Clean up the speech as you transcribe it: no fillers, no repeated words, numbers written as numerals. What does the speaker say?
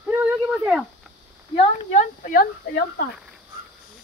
그리고 여기 보세요. 연밥.